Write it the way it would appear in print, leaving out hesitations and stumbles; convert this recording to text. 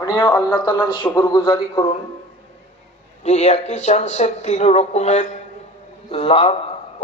আপনিও আল্লাহ তাআলার শুকরগুজারি করুন যে একই চান্সে তিন রকমের লাভ।